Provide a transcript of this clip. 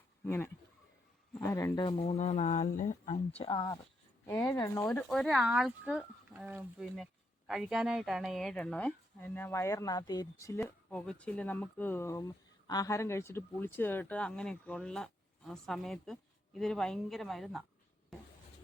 ഇങ്ങനെ 2 3 4 5 6 7 എണ്ണം ഒരാൾക്ക് പിന്നെ കഴിക്കാനായിട്ടാണ് 7 എണ്ണമേ. പിന്നെ വയറിനകത്ത് എരിച്ചിൽ, പുകച്ചിൽ, നമുക്ക് ആഹാരം കഴിച്ചിട്ട് പുളിച്ച് കേട്ട് അങ്ങനെയൊക്കെയുള്ള സമയത്ത് ഇതൊരു ഭയങ്കര മരുന്നാണ്.